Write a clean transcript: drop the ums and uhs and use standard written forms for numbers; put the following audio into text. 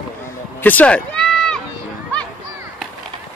Get set.